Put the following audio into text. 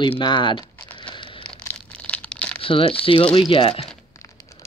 Mad. So let's see what we get.